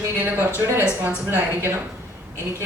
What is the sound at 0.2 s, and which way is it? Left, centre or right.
A man's voice, right.